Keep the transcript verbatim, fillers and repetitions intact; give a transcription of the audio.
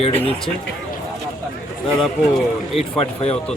ఏడు నుంచి దాదాపు eight forty five అవుతుంది.